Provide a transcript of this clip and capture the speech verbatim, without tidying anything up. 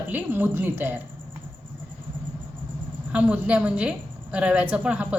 आपली मुदनी तयार. हा मुदण्या म्हणजे रव्याचा पण हा.